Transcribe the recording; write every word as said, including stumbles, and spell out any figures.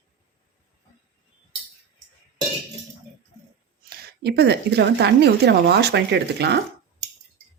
இப்போ இதில் வந்து தண்ணி ஊற்றி நம்ம வாஷ் பண்ணிட்டு எடுத்துக்கலாம்.